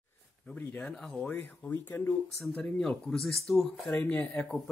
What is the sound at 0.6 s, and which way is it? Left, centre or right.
Speech, centre.